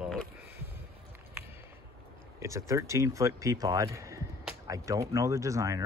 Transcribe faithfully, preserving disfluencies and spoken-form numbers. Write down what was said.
It's a thirteen foot Peapod. I don't know the designer.